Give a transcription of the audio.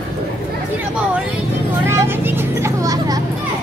Tidak boleh orang.